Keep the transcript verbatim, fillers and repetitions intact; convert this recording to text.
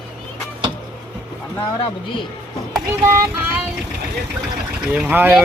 అన్నావరా బుజ్జి? ఏం హాయ్.